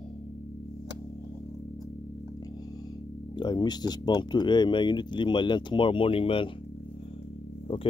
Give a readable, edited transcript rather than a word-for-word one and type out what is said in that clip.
I missed this bump too. Hey man, you need to leave my land tomorrow morning, man. Okay.